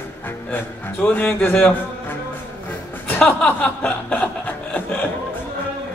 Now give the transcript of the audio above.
네, 좋은 여행 되세요.